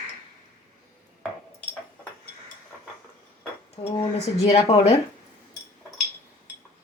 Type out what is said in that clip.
थोडंसं जिरा पावडर.